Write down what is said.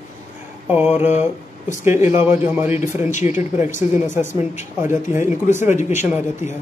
और उसके अलावा जो हमारी differentiated practice in assessment आ जाती है, इंक्लूसिव एजुकेशन आ जाती है।